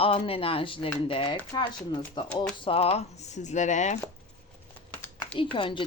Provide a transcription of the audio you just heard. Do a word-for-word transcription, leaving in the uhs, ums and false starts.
Anın enerjilerinde karşınızda olsa sizlere ilk önce